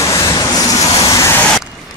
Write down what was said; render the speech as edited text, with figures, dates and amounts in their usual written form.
(no speech)